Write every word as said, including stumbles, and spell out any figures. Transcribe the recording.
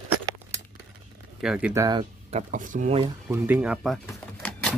Oke, kita cut off semua ya, gunting apa.